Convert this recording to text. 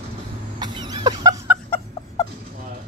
What?